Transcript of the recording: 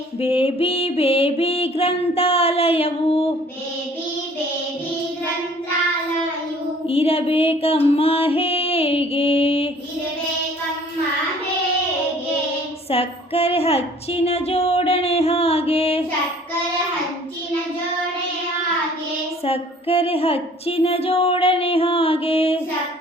Baby baby ಗ್ರಂಥಾಲಯವು. Baby baby ಗ್ರಂಥಾಲಯವು. ಇರಬೇಕಮ್ಮ ಹೇಗೆ? ಇರಬೇಕಮ್ಮ ಹೇಗೆ? ಸಕ್ಕರೆ ಹಚ್ಚಿನ ಜೋಡಣೆ ಹಾಗೆ. ಸಕ್ಕರೆ ಹಂಚಿನ ಜೋಡೆ ಹಾಗೆ. ಸಕ್ಕರೆ ಹಚ್ಚಿನ ಜೋಡಣೆ ಹಾಗೆ.